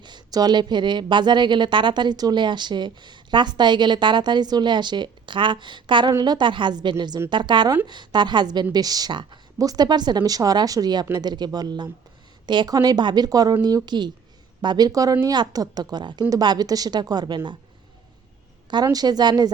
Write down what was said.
চলে ফেরে, বাজারে গেলে তাড়াতাড়ি চলে আসে, রাস্তায় গেলে তাড়াতাড়ি চলে আসে। কারণ হলো তার হাজব্যান্ডের জন্য। তার কারণ তার হাজব্যান্ড বেশ্যা। বুঝতে পারছেন? আমি সরাসরি আপনাদেরকে বললাম। তো এখন এই ভাবির করণীয় কি? ভাবির করণীয় আত্মহত্যা করা, কিন্তু ভাবি তো সেটা করবে না, কারণ সে জানে।